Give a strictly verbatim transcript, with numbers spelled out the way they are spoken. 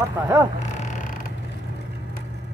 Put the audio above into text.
What the hell?